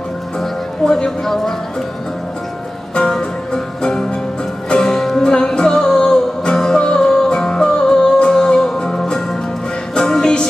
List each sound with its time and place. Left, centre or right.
0.4 s music: centre
2.9 s music: centre